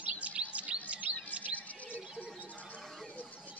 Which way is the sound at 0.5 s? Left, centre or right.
Right.